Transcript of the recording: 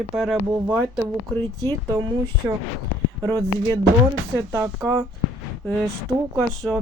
Перебувайте в укритті, тому що розвіддрон — це така штука, що.